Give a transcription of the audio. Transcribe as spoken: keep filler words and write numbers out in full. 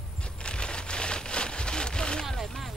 ต้นนี้อร่อยมาก